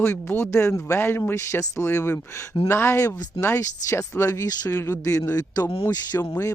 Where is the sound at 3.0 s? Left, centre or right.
Left.